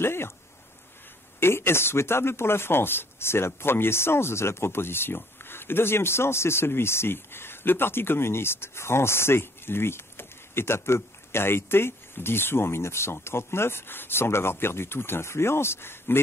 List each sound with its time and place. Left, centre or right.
0.0 s speech: left
1.4 s speech: left